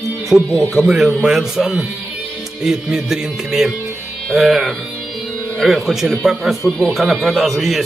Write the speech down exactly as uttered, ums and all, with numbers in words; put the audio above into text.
Футболка Мэрилин Мэнсон. Eat Me, Drink Me. Red Hot Chili Peppers футболка на продажу есть.